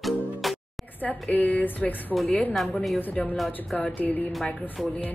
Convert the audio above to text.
Next step is to exfoliate, and I'm going to use the Dermalogica Daily Microfoliant.